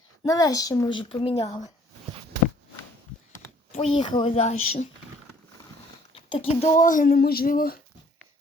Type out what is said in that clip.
Нарешті ми вже поміняли. Поїхали далі. Тут такі дороги неможливо.